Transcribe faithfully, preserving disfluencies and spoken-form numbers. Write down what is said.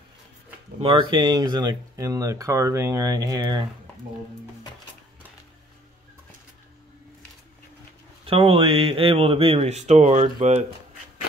Markings in, a, in the carving right here. Molding. Totally able to be restored, but.